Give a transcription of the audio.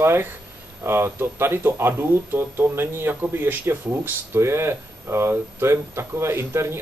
Tady to ADU, to není jakoby ještě Flux, to je takové interní.